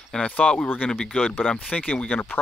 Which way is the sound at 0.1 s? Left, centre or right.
Centre.